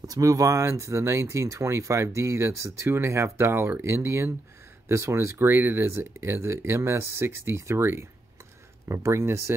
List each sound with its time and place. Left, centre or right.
0.0 s speech: right